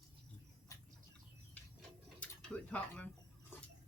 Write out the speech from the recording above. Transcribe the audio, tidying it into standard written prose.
พืชท้องมัน